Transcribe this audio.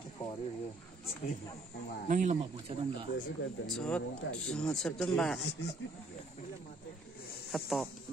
Nang hi lama bang chan um la? Chu September tha tawp.